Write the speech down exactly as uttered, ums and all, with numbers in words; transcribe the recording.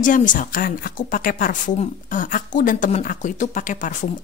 Misalkan aku pakai parfum, uh, aku dan temen aku itu pakai parfum.